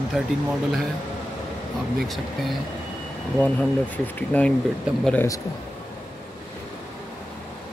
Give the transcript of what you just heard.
13 model है, आप देख सकते हैं। 159 बिड नंबर है इसका।